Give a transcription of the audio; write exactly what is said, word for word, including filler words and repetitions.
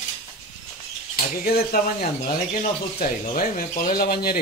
Aquí que se está bañando, así que no asustéis, ¿lo veis? Me pone la bañerita.